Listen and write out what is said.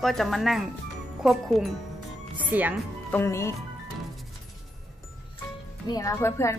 ก็จะมานั่งควบคุม เสียงตรงนี้ นี่นะเพื่อนๆ